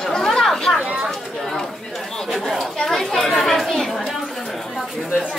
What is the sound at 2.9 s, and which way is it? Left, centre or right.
Chatter, centre.